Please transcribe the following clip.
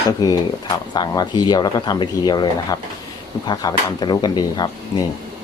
ก็คือสั่งมาทีเดียวแล้วก็ทำไปทีเดียวเลยนะครับ ลูกค้าขาประจำจะรู้กันดีครับ นี่